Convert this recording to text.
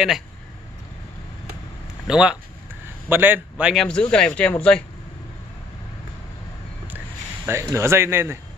Này. Đúng không ạ? Bật lên và anh em giữ cái này cho em một giây. Đấy, nửa giây lên này.